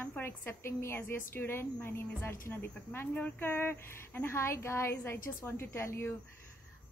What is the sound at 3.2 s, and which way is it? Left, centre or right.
A woman's voice, left.